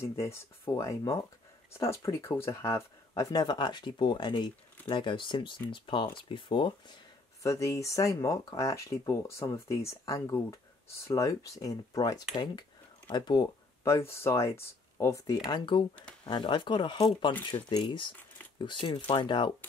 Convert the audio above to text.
This for a MOC, so that's pretty cool to have. I've never actually bought any Lego Simpsons parts before. For the same MOC, I actually bought some of these angled slopes in bright pink. I bought both sides of the angle, and I've got a whole bunch of these. You'll soon find out.